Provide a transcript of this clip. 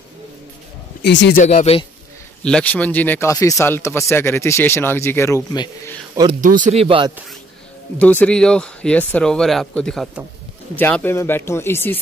इसी जगह पे लक्ष्मण जी ने काफ़ी साल तपस्या करी थी शेषनाग जी के रूप में। और दूसरी बात, दूसरी जो ये सरोवर है आपको दिखाता हूँ, जहाँ पे मैं बैठा हूँ, इसी।